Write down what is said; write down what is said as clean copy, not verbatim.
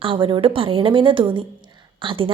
അവനോട് പറയണമെന്ന് തോന്നി.